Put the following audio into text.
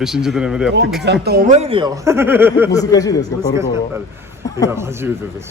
Beşinci denemede yaptık. ちゃんと覚えるよ。難しいですか、トルコ語。いや、初めてです。